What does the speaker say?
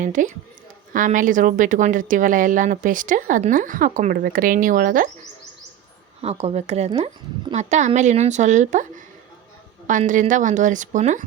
ರೀ. ಆಮೇಲೆ ಇದು ರುಬ್ಬಿಟ್ಕೊಂಡಿರ್ತೀವಲ್ಲ ಎಲ್ಲನೂ ಪೇಸ್ಟ್, ಅದನ್ನ ಹಾಕ್ಕೊಂಬಿಡ್ಬೇಕು ರೀ. ಎಣ್ಣೆ ಒಳಗೆ ಹಾಕ್ಕೋಬೇಕ್ರಿ ಅದನ್ನ. ಮತ್ತು ಆಮೇಲೆ ಇನ್ನೊಂದು ಸ್ವಲ್ಪ 1ರಿಂದ 1.5 ಸ್ಪೂನು.